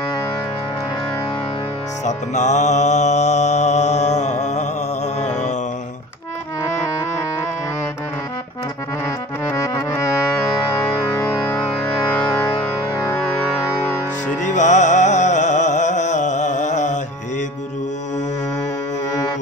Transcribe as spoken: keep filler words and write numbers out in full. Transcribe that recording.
Satnam Shri Waheguru.